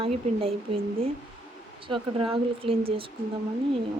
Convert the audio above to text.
రాగి పిండి అయిపోయింది. సో అక్కడ రాగులు క్లీన్ చేసుకుందామని.